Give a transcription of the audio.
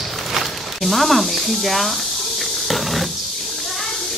你妈妈没回家。